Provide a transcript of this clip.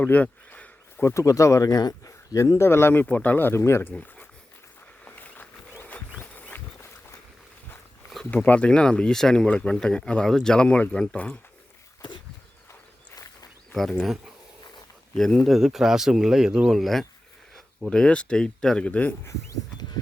அப்படியே கொத்து கொத்தாக வருங்க. எந்த வெள்ளாமை போட்டாலும் அருமையாக இருக்குங்க. இப்போ பார்த்தீங்கன்னா நம்ம ஈசானி மூலைக்கு வந்துட்டோங்க. அதாவது ஜலமூலைக்கு வந்துட்டோம். பாருங்கள், எந்த இது கிராஸும் இல்லை, எதுவும் இல்லை, ஒரே ஸ்ட்ரெயிட்டாக இருக்குது.